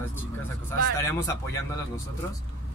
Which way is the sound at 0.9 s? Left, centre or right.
Centre.